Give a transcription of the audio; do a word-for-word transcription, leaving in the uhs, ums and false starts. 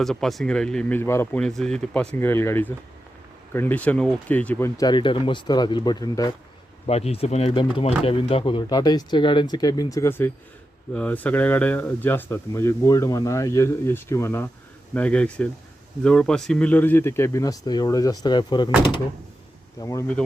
Passing राहील M H बारा पुण्याचं जे ते पासिंग राहील गाडीचं. कंडिशन ओके याची पण, चारी टायर मस्त राहतील, बटन टायर. बाकीचं पण एकदा मी तुम्हाला कॅबिन दाखवतो. टाटा एसच्या गाड्यांचं कॅबिनचं कसं आहे, अं, सगळ्या गाड्या ज्या असतात, म्हणजे गोल्ड म्हणा, S S T म्हणा, मॅगा एक्सेल, जवळपास सिमिलर जे ते कॅबिन असतं, एवढा जास्त काय फरक नसतो. त्यामुळे मी.